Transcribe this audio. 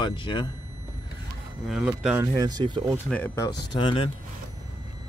Yeah. I'm going to look down here and see if the alternator belt's turning.